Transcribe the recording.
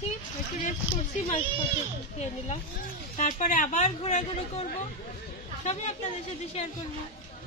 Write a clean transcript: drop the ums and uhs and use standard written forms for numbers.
একটু রেস্ট করছি, মাঝপথে একটু খেয়ে নিলাম, তারপরে আবার ঘোরাঘুরি করব, সবই আপনাদের সাথে শেয়ার করবো।